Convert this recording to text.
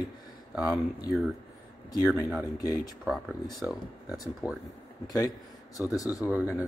Your gear may not engage properly, so that's important. Okay, so this is what we're going to